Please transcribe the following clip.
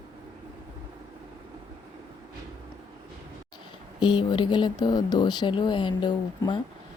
ఈ ఒరిగలతో దోశలు అండ్ ఉప్మా.